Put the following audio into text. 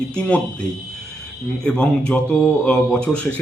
ইতিমধ্যেই। এবং যত বছর শেষে।